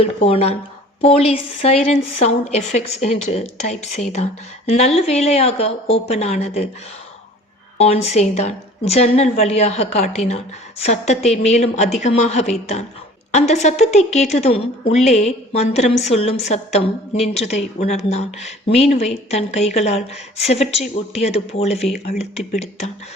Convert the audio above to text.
போனான். Police siren sound effects என்று type செய்தான். நல்ல வேளையாக ஓபன் ஆனது. ஆன் செய்தான். ஜன்னல் வழியாக காட்டினான். சத்தத்தை மேலும் அதிகமாக வைத்தான். அந்த சத்தத்தை கேட்டதும் உள்ளே மந்திரம் சொல்லும் சத்தம் நின்றதை உணர்ந்தான். மீனுவை தன் கைகளால் செவற்றை ஒட்டியது போலவே அழுத்தி பிடித்தான்.